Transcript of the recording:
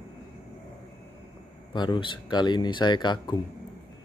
Baru sekali ini saya kagum.